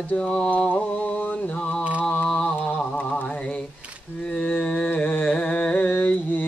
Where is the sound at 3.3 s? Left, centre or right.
Left.